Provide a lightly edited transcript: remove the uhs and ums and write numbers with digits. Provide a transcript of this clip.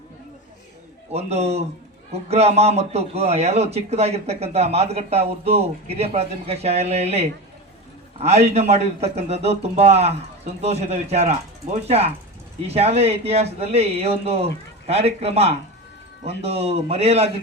ಒಂದು ಕುಗ್ರಾಮ ಮತ್ತು ಎಲ್ಲೋ ಚಿಕ್ಕದಾಗಿರ್ತಕ್ಕಂಥ ಮಾದಘಟ್ಟ ಉರ್ದು ಕಿರಿಯ ಪ್ರಾಥಮಿಕ ಶಾಲೆಯಲ್ಲಿ ಆಯೋಜನೆ ಮಾಡಿರ್ತಕ್ಕಂಥದ್ದು ತುಂಬ ಸಂತೋಷದ ವಿಚಾರ. ಬಹುಶಃ ಈ ಶಾಲೆಯ ಇತಿಹಾಸದಲ್ಲಿ ಈ ಒಂದು ಕಾರ್ಯಕ್ರಮ ಒಂದು ಮರೆಯಲಾದ.